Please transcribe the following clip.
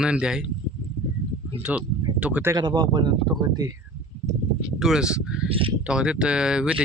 नंदी आहे. तो तो ते का बाबा, तो ते तुळस तो तिथं.